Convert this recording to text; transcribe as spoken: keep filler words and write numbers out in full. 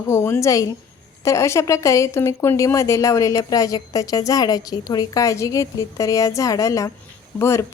होऊन जाईल. तर अशा प्रकारे तुम्ही कुंडीमध्ये लावलेल्या प्राजक्ताच्या झाडाची थोडी काळजी घेतली तर या झाडाला भरपूर.